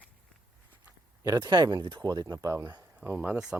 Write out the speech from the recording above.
І Редхейвен відходить, напевне. А у мене саме.